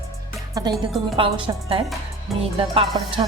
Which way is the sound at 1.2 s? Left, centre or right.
Centre.